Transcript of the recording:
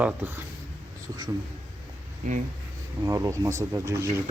Artık sık şunu. Hı. Aha lokması da cırcır.